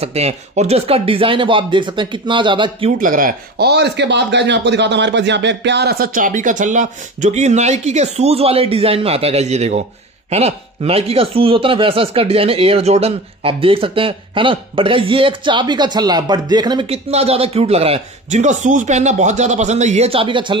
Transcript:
सकते हैं। और जो इसका डिजाइन है वो आप देख सकते हैं कितना ज्यादा क्यूट लग रहा है। और इसके बाद गाइस मैं आपको दिखाता हूं हमारे पास यहाँ पे एक प्यारा सा चाबी का छल्ला जो कि नाइकी के शूज वाले डिजाइन में आता है गाइस। ये देखो, है ना, नाइकी का शूज होता है ना वैसा इसका डिजाइन है, एयर जॉर्डन आप देख सकते हैं, है ना। बट गाइस ये एक चाबी का छल्ला है, बट देखने में कितना ज्यादा क्यूट लग रहा है। जिनको शूज पहनना बहुत ज्यादा पसंद है ये चाबी का छल्ला।